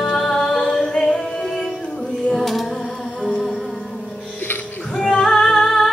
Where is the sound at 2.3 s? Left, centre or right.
Centre.